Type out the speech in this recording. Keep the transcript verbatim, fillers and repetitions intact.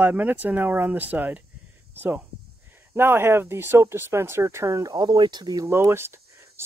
Five minutes and now we're on this side. So now I have the soap dispenser turned all the way to the lowest.